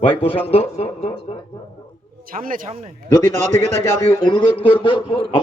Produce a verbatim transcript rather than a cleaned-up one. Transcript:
ভাই প্রশান্ত। সামনে সামনে। যদি না থেকে থাকে, আমি অনুরোধ করব।